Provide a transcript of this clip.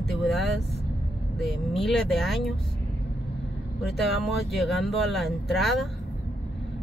Antigüedades de miles de años. Ahorita vamos llegando a la entrada.